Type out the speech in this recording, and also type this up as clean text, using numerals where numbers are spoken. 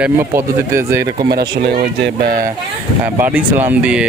গ্রাম্য পদ্ধতিতে যে এরকমের আসলে ওই যে বাড়ি চালান দিয়ে।